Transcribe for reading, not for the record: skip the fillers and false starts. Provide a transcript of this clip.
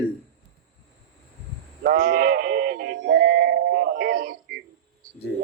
জি।